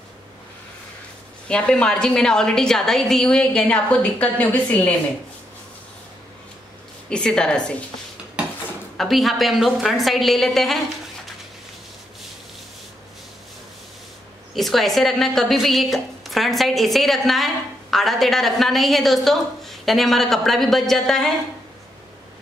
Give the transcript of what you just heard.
यहाँ पे मार्जिन मैंने ऑलरेडी ज़्यादा ही दी हुई है, यानी आपको दिक्कत नहीं होगी सिलने में। इसी तरह से अभी यहाँ पे हम लोग फ्रंट साइड ले लेते हैं। इसको ऐसे रखना है, कभी भी ये फ्रंट साइड ऐसे ही रखना है, आड़ा टेढ़ा रखना नहीं है दोस्तों, यानी हमारा कपड़ा भी बच जाता है।